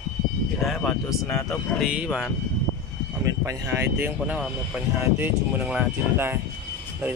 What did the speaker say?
នេះដែរបាទទស្សនាទៅភ្លីបាទអត់មានបញ្ហាអីទេបងប្អូនណាបាទមានបញ្ហាទេជាមួយនឹងឡានទីនេះដែរ។